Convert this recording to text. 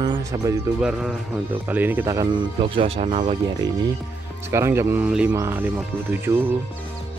Sahabat YouTuber, untuk kali ini kita akan vlog suasana pagi hari ini. Sekarang jam 5.57.